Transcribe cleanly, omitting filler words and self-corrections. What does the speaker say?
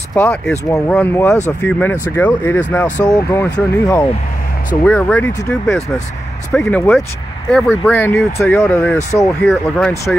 Spot is where run was a few minutes ago. It is now sold, going to a new home. So we are ready to do business. Speaking of which, every brand new Toyota that is sold here at LaGrange.